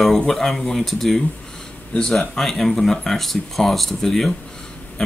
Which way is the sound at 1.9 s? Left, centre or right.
Centre.